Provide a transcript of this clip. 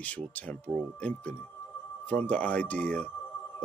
Temporal infinite, from the idea.